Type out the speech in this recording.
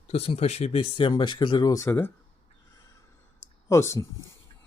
Tosun Paşa'yı besleyen başkaları olsa da olsun.